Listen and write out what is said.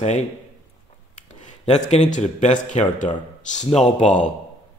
Saying? Let's get into the best character, Snowball.